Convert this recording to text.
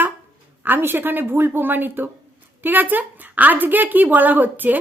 আমি সেখানে ভুল প্রমাণিত, ঠিক আছে? আজকে কি বলা হচ্ছে?